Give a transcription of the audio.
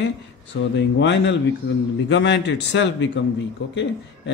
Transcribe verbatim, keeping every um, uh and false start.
So the inguinal ligament itself become weak, okay.